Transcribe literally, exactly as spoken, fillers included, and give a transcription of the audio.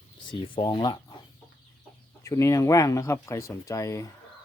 สี่ฟองละ ชุดนี้ยังว่างนะครับ ใครสนใจ